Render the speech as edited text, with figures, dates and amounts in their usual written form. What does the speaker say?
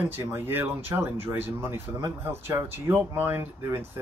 In my year-long challenge raising money for the mental health charity York Mind, doing